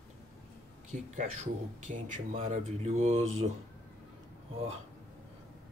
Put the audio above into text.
Que cachorro quente maravilhoso. Ó.